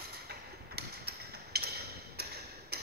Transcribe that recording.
(no speech)